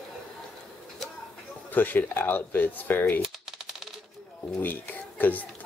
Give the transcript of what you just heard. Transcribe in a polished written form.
Push it out, but it's very weak because